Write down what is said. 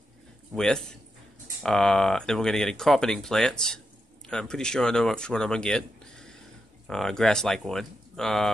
with. Then we're going to get a carpeting plant. I'm pretty sure I know which one I'm going to get. Grass-like one.